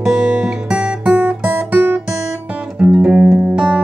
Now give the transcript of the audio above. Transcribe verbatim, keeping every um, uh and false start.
(no speech)